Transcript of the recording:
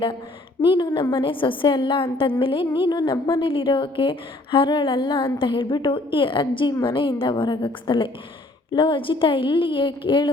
ನೀನು ನಮ್ಮನೆ ಸೊಸೆ ಅಲ್ಲ ಅಂತಂದಮೇಲೆ ನೀನು ನಮ್ಮನೇಲಿರೋಕೆ ಅರ್ಹಳಲ್ಲ ಅಂತ ಹೇಳಿಬಿಟ್ಟು ಈ ಅಜ್ಜಿ ಮನೆಯಿಂದ ಹೊರಗಾಕ್ಸ್ತಾಳೆ. ಲೋ ಅಜಿತ, ಇಲ್ಲಿಗೆ ಕೇಳು.